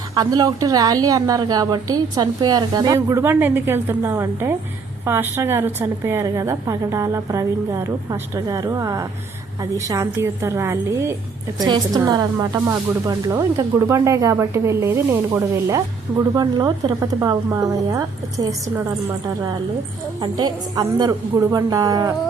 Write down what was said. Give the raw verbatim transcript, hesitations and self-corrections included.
అందులో ఒకటి ర్యాలీ అన్నారు కాబట్టి చనిపోయారు కదా. మేము గుడిబండ ఎందుకు వెళ్తున్నాం అంటే పాస్టర్ గారు చనిపోయారు కదా, పగడాల ప్రవీణ్ గారు పాస్టర్ గారు, అది శాంతియుత ర్యాలీ చేస్తున్నారనమాట మా గుడిబండలో. ఇంకా గుడిబండే కాబట్టి వెళ్ళేది, నేను కూడా వెళ్ళా. గుడిబండలో తిరుపతి బాబు మావయ్య చేస్తున్నాడు అనమాట ర్యాలీ. అంటే అందరూ గుడిబండ.